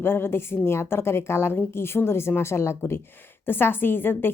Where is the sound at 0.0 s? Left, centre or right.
Left.